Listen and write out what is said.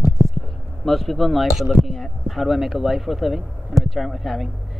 Most people in life are looking at how do I make a life worth living and retirement worth having.